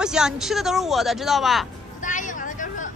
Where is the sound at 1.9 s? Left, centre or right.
Left.